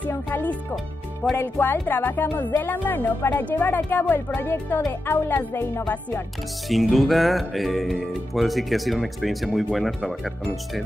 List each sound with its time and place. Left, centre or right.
0.1 s speech: left
5.5 s speech: left
6.7 s speech: centre